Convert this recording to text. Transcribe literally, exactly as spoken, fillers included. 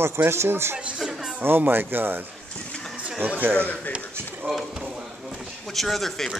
More questions? Oh my God. Okay. What's your other favorite?